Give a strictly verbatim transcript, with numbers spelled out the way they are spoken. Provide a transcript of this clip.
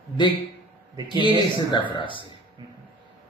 De, ¿De quién es esta frase?